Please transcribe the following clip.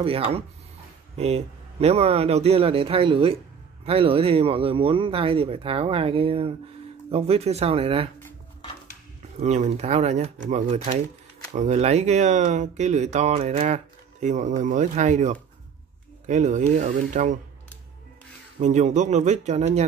Bị hỏng. Thì nếu mà đầu tiên là để thay lưỡi, thay lưỡi thì mọi người muốn thay thì phải tháo hai cái góc vít phía sau này ra. Như mình tháo ra nhé, để mọi người thấy. Mọi người lấy cái lưỡi to này ra thì mọi người mới thay được cái lưỡi ở bên trong. Mình dùng tuốc nơ vít cho nó nhanh.